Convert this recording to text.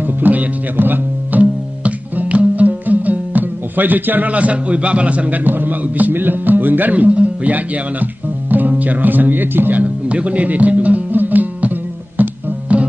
Ko pullo yettete ko Ba. O fayi to Ceerno Alasan, o wi Baaba Alasan, ngarmi ko to ma. O wi bisimilla. O wi ngarmi ko ya ƴeewanam. Ceerno Alasan wi e Tijjaanam, ɗum de ko needi e teddungal.